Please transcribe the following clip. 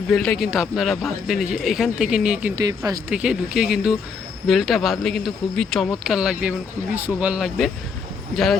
বেলটা কিন্তু আপনারা বাঁধবেন যে এখান থেকে নিয়ে কিন্তু এই পাশ থেকে ঢুকিয়ে কিন্তু বেলটা বাঁধলে কিন্তু খুবই চমৎকার লাগবে এবং খুবই সোবার লাগবে। যারা।